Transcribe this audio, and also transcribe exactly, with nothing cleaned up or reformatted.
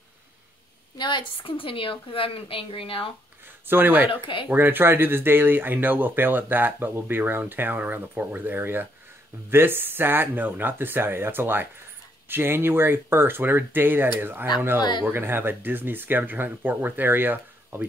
You know what? Just continue, because I'm angry now. So anyway, okay. We're going to try to do this daily. I know we'll fail at that, but we'll be around town, around the Fort Worth area. This Sat, no, not this Saturday. That's a lie. January first, whatever day that is, I don't know. One. We're going to have a Disney scavenger hunt in Fort Worth area. I'll be